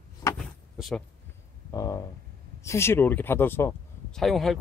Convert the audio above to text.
그래서 수시로 이렇게 받아서 사용할.